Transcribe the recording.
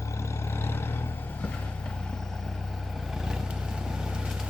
(no speech)